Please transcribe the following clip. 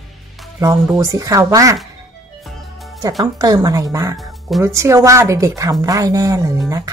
ลองดูสิคะว่า จะต้องเติมอะไรบ้างคุณรู้เชื่อว่าเด็กๆทำได้แน่เลยนะคะ